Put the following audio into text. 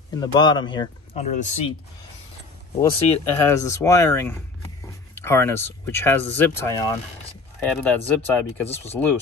In the bottom here, under the seat, we'll see it has this wiring harness, which has the zip tie on. I added that zip tie because this was loose.